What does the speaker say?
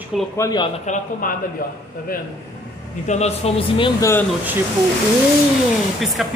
Colocou ali, ó, naquela tomada ali, ó, tá vendo? Então nós fomos emendando, tipo, um pisca-pisca.